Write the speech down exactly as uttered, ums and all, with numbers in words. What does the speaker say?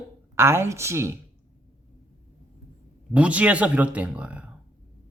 알지. 무지에서 비롯된 거예요.